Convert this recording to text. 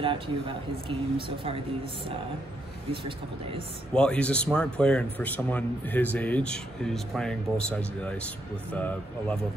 Out to you about his game so far these first couple days? Well, he's a smart player, and for someone his age, he's playing both sides of the ice with a level of